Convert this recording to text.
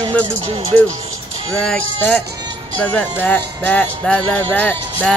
Boom, boom, boom, boom. Right, that, that, that, that, that, that, that, that.